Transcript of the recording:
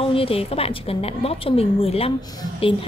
Như thế các bạn chỉ cần nặn bóp cho mình 15 đến.